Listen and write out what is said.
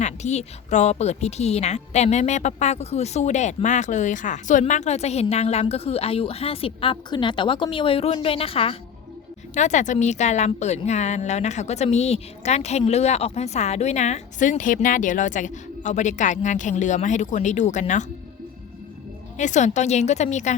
ณะที่รอเปิดพิธีนะ แต่แม่แม่ป้าป้าๆก็คือสู้แดดมากเลยค่ะ ส่วนมากเราจะเห็นนางรำก็คืออายุ 50 อัพขึ้นนะ แต่ว่าก็มีวัยรุ่นด้วยนะคะ นอกจากจะมีการรำเปิดงานแล้วนะคะ ก็จะมีการแข่งเรือออกพรรษาด้วยนะ ซึ่งเทปหน้าเดี๋ยวเราจะเอาบรรยากาศงานแข่งเรือมาให้ทุกคนได้ดูกันเนาะ ในส่วนตอนเย็นก็จะมีการ